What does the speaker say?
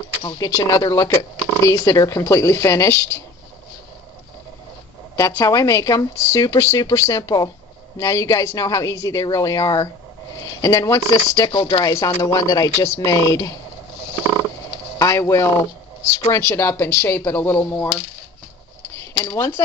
I'll get you another look at these that are completely finished. That's how I make them. Super, super simple. Now you guys know how easy they really are. And then once this stickle dries on the one that I just made, I will scrunch it up and shape it a little more. And once